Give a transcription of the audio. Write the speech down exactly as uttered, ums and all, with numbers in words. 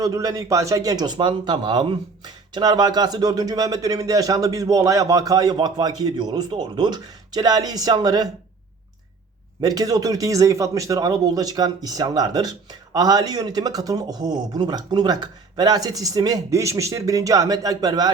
Öldürülen ilk padişah Genç Osman. Tamam. Çınar vakası dördüncü Mehmet döneminde yaşandı. Biz bu olaya vakayı vakvaki diyoruz. Doğrudur. Celali isyanları merkezi otoriteyi zayıflatmıştır. Anadolu'da çıkan isyanlardır. Ahali yönetime katılma. Oho, bunu bırak, bunu bırak. Veraset sistemi değişmiştir. birinci Ahmet Ekber ve